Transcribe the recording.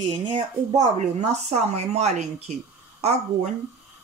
Убавлю на самый маленький огонь.